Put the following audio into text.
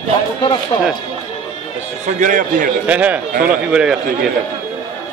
O tarafta. Son görev yaptığın yerde. He, sonraki görev yaptığım yerde.